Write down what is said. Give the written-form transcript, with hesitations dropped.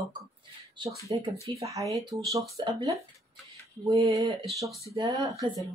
الشخص ده كان فيه في حياته شخص قبلك، والشخص ده خذله.